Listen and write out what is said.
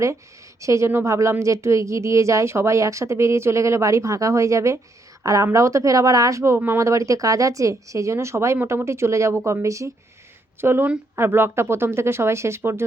সেই জন্য ভাবলাম যে একটু এগিয়ে দিয়ে যাই। সবাই একসাথে বেরিয়ে চলে গেলে বাড়ি ফাঁকা হয়ে যাবে, আর আমরাও তো ফের আবার আসবো, মামাদের বাড়িতে কাজ আছে, সেই জন্য সবাই মোটামুটি চলে যাব কম বেশি। চলুন, আর ব্লগটা প্রথম থেকে সবাই শেষ পর্যন্ত।